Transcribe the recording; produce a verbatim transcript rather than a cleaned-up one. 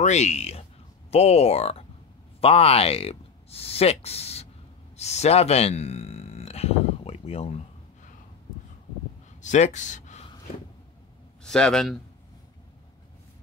Three, four, five, six, seven. Wait, we own six, seven.